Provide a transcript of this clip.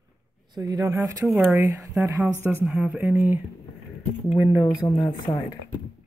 So you don't have to worry, that house doesn't have any windows on that side.